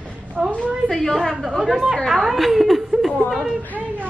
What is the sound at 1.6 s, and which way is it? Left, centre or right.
A woman's voice, centre.